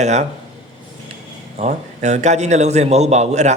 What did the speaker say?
ကနော်ကကြီးနှစ်လုံးဆင့်မဟုတ်ပါဘူးအဲ့ဒါ။